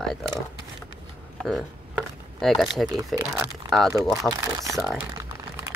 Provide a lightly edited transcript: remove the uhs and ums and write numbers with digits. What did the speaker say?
買到。因為架車幾肥下，壓到個盒闊晒。